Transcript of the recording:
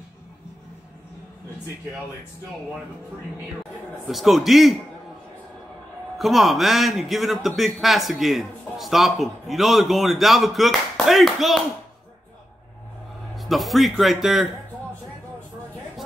Ezekiel Elliott's still one of the premier. Let's go, D. Come on, man. You're giving up the big pass again. Stop him. You know they're going to Dalvin Cook. There you go. The freak right there.